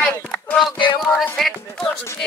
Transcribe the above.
রোগে মোর সেট।